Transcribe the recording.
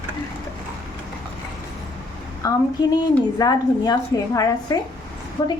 আমখিনি নিজা ধুনীয়া ফ্লেভাৰ আছে, গতিকে।